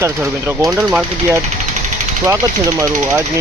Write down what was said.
નમસ્કાર ખેડૂત મિત્રો, ગોંડલ માર્કેટ યાર્ડ સ્વાગત છે તમારું આજની.